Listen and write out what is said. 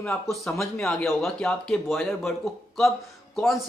में आपको समझ में आ गया होगा कि आपके बॉयलर बर्ड को कब कौन से।